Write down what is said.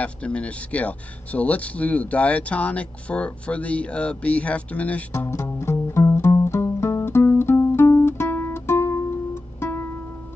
Half diminished scale. So let's do the diatonic for the B half diminished.